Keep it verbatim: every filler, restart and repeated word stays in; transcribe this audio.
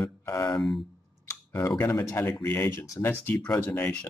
um, uh, organometallic reagents, and that's deprotonation.